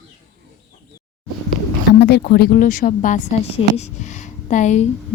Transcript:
আমাদের খড়িগুলো সব বাছা শেষ, তাই।